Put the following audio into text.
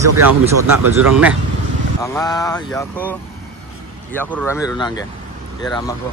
Jok yang mesokatna bajurang ne. Anga iako rorame rona nanggen. Ia ramako.